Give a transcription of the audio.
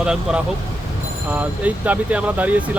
পদায়ন করা হোক। এই দাবিতে আমরা দাঁড়িয়েছিলাম।